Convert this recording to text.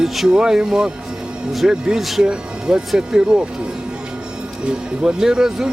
Відчуваємо вже більше 20 років. І вони розуміють.